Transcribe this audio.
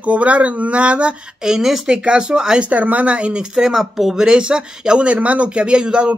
Cobrar nada, en este caso a esta hermana en extrema pobreza y a un hermano que había ayudado.